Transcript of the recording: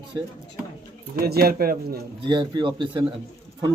সে GRP office নিয়ে। GRP অফিসে phone.